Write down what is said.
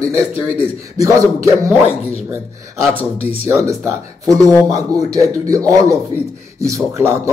The next 3 days, because we get more engagement out of this, you understand? Follow up and go hotel to the all of it is for clout.